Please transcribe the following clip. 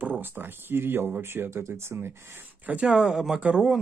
Просто охерел вообще от этой цены. Хотя макарон.